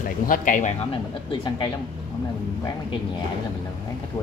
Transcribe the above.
Này cũng hết cây bạn, hôm nay mình ít đi săn cây lắm. Hôm nay mình bán mấy cây nhà với là mình bán khách.